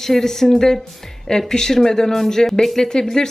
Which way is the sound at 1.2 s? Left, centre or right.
Left.